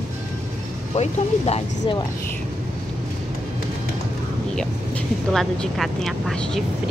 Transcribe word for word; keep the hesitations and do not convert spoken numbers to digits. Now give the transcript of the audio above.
Oito unidades, eu acho. E, ó. Do lado de cá tem a parte de frio.